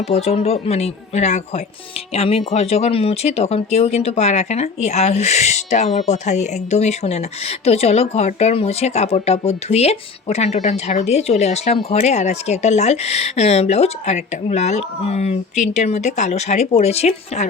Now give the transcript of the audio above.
প্রচণ্ড মানে রাগ হয়। আমি ঘর যখন মুছি তখন কেউ কিন্তু পা রাখে না, এই আয়ুষটা আমার কথা একদমই শোনে না। তো চলো ঘর টর মুছে কাপড় টাপড় ধুয়ে উঠান টোঠান ঝাড়ু দিয়ে চলে আসলাম ঘরে। আর আজকে একটা লাল ব্লাউজ আর একটা লাল প্রিন্টের মধ্যে কালো শাড়ি পরেছি। আর